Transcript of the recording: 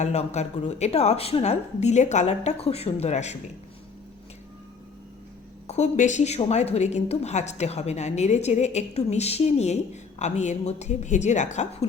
লঙ্কার গুঁড়ো। এটা অপশনাল, দিলে কালারটা খুব সুন্দর আসবে। খুব বেশি সময় ধরে কিন্তু ভাজতে হবে না, নেড়ে চেড়ে একটু মিশিয়ে নিয়েই আমি এর মধ্যে ভেজে রাখা ফুল।